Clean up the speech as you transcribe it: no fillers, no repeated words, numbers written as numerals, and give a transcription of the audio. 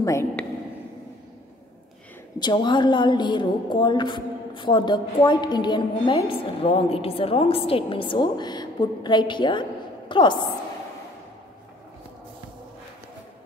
Movement. Jawaharlal Nehru called for the Quit Indian movements. Wrong. It is a wrong statement. So put right here cross.